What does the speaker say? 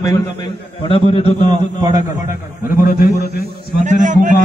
തമ്മിൽ പടപൊരുതുന്ന പടങ്ങൾ. ഒരു പുറത്ത് സ്പന്ദനം.